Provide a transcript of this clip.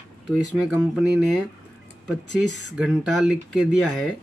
तो इसमें कंपनी ने 25 घंटा लिख के दिया है।